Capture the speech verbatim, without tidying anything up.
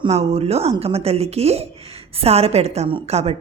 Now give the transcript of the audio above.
మా ఊర్లో అంకమ్మ తల్లికి సార పెడతాము కాబట్టి.